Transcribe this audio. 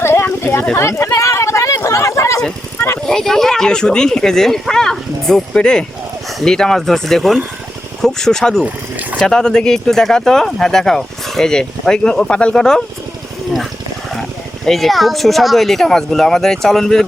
এই যে দেখুন মাছ ধরছে। প্রিয় সুধী, এই যে ডুব পেড়ে লিটা মাছ ধরছে, দেখুন খুব সুস্বাদু। সেটাও তো দেখি একটু দেখা তো, হ্যাঁ দেখাও। এই যে ওই পাতাল করো, হ্যাঁ হ্যাঁ। এই যে খুব সুস্বাদু এই লিটা মাছগুলো আমাদের এই চলন বিলের।